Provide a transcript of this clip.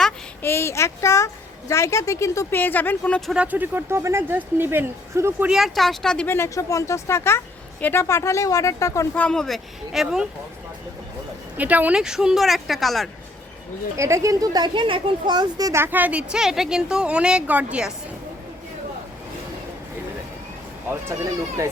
এই একটা জায়গাতে কিন্তু পেয়ে যাবেন, কোনো ছোটাছুটি করতে হবে না, জাস্ট নেবেন। শুধু কুরিয়ার চার্জটা দিবেন 150 টাকা। এটা পাঠালে অর্ডারটা কনফার্ম হবে। এবং এটা অনেক সুন্দর একটা কালার। এটা কিন্তু দেখেন এখন ফলস দিয়ে দেখায় দিচ্ছে, এটা কিন্তু অনেক গর্জিয়াস। ফলসটা দিলে লুকটাই।